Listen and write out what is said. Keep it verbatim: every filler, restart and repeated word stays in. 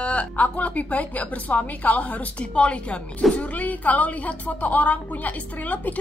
Aku lebih baik gak bersuami kalau harus dipoligami. Jujurly, kalau lihat foto orang punya istri lebih.